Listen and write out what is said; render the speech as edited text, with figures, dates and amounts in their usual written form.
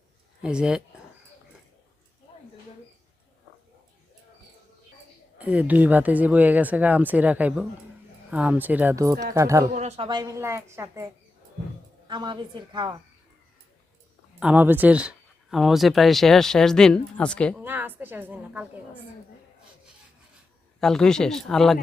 এই যে দুই ভাতে যে বয়ে গেছে গা, আম চিরা খাইব, আম চিরা, দুধ, কাঁঠাল। সবাই মিলে একসাথে আমা বিচির খাওয়া। আমাবুচির প্রায় শেষ দিন আজকে। না, আজকে শেষ দিন না, কালকে। কালকেই শেষ, আর লাগবে।